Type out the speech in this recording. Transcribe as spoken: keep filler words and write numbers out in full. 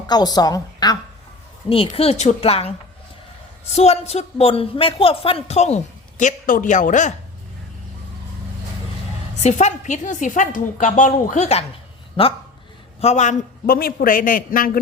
เก้าสองเอา นี่คือชุดลาง ส่วนชุดบนแม่ครัวฟันธงเจ็ดตัวเดียวเด้อ สิฟันผิดหรือสิฟันถูกกับบอลูคือกัน เนาะเพราะว่าบ่มีผู้ใดในนั่งอยู่